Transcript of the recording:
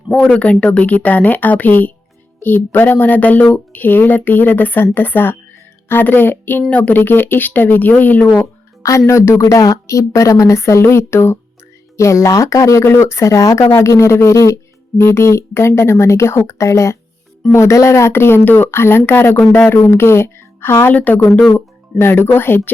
ಮೂರು ಗಂಟು ಬಿಗಿತಾನೆ ಅಭಿ. ಇಬ್ಬರ ಮನದಲ್ಲೂ ಹೇಳತೀರದ ಸಂತಸ. ಆದ್ರೆ ಇನ್ನೊಬ್ಬರಿಗೆ ಇಷ್ಟವಿದೆಯೋ ಇಲ್ವೋ ಅನ್ನೋ ದುಗುಡ ಇಬ್ಬರ ಮನಸ್ಸಲ್ಲೂ ಇತ್ತು. ಎಲ್ಲಾ ಕಾರ್ಯಗಳು ಸರಾಗವಾಗಿ ನೆರವೇರಿ ನಿಧಿ ಗಂಡನ ಮನೆಗೆ ಹೋಗ್ತಾಳೆ. ಮೊದಲ ರಾತ್ರಿಯಂದು ಅಲಂಕಾರಗೊಂಡ ರೂಮ್ಗೆ ಹಾಲು ತಗೊಂಡು ನಡುಗೋ ಹೆಜ್ಜೆ.